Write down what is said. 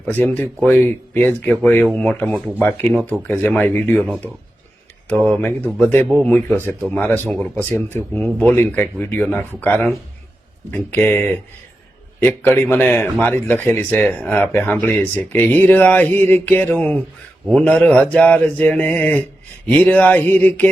પછી એમથી કોઈ પેજ કે કોઈ એવું મોટા મોટું બાકી નહોતું કે જેમાં એ વિડીયો નહોતો. તો મેં કીધું બધે બહુ મૂક્યો છે, તો મારે શું કરું? પછી એમ થયું કે હું બોલીને કંઈક વિડીયો નાખું, કારણ કે એક કડી મને મારી જ લખેલી છે, આપણે સાંભળીએ છીએ કે હીર આ હીર કેરું હુનર હજાર જેણે, હીર આ હીર કે.